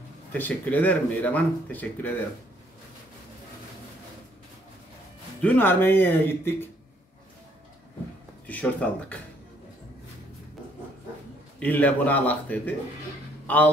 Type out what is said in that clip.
Teşekkür ederim Meyrem Hanım. Teşekkür ederim. Dün Armenia'ya gittik. Tişört aldık. İlle bunu alak dedi.